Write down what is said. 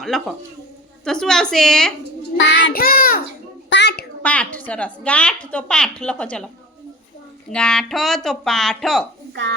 લખો તો શું આવશે? પાઠ. પાઠ. પાઠ, સરસ. ગાંઠ તો પાઠ લખો. ચલો, ગાંઠ તો પાઠ.